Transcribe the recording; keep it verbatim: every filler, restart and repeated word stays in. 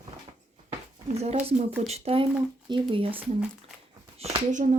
Зараз ми почитаємо і вияснимо, що ж у нас.